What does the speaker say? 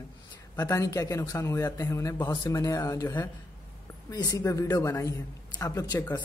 पता नहीं क्या क्या नुकसान हो जाते हैं उन्हें। बहुत से मैंने जो है इसी पे वीडियो बनाई है, आप लोग चेक कर सकते हैं।